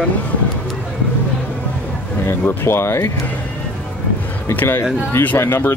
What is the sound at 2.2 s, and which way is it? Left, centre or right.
Speech, left.